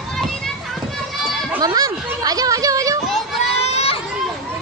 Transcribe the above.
मम्मा आ जाओ आ जाओ आ जाओ।